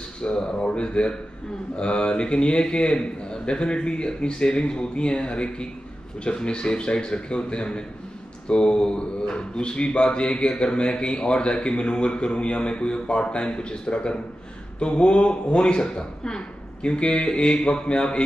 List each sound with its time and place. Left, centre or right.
0.2 s speech: left